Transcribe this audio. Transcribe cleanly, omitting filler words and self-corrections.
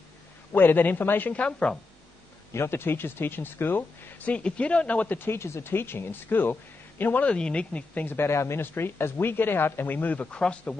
Where did that information come from? You know what the teachers teach in school? See, if you don't know what the teachers are teaching in school, you know, one of the unique things about our ministry, as we get out and we move across the